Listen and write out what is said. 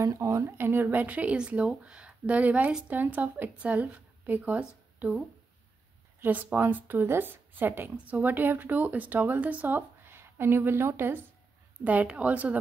On and your battery is low, the device turns off itself because to response to this setting. So what you have to do is toggle this off, and you will notice that also the